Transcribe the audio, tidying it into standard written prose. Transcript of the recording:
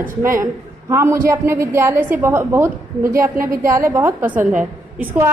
मैं हाँ, मुझे अपने विद्यालय से बहुत, मुझे अपना विद्यालय बहुत पसंद है। इसको।